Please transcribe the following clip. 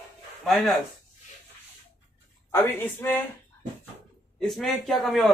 Minus, अभी इसमें क्या कमी हो?